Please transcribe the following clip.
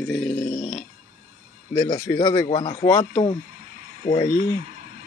De la ciudad de Guanajuato, fue ahí.